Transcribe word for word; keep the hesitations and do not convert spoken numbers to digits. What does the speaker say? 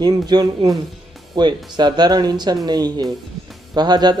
Kim Jong Un कोई साधारण इंसान नहीं है। कहा जाता।